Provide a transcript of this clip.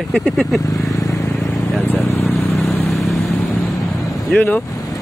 Yan, sir. Yun, oh.